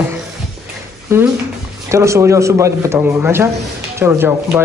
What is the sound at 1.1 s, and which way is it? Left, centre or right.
Speech, centre.